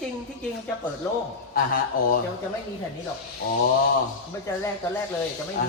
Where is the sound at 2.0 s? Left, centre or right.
Left.